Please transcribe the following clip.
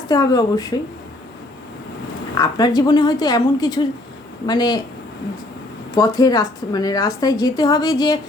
আসতে হবে অবশ্যই। আপনার জীবনে হয়তো এমন কিছু মানে পথে রাস্তা মানে রাস্তায় যেতে হবে যে।